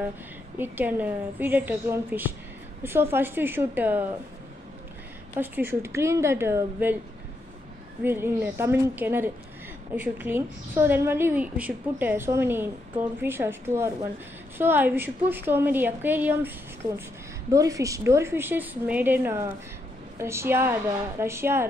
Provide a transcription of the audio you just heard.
it can feed it a clownfish. So first we should clean that well in Tamil கிணறு we should clean. So then only we should put so many clownfish as 2 or 1. So we should put so many aquarium stones. Dory fish is made in Russia.